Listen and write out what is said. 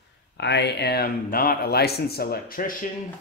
I am not a licensed electrician.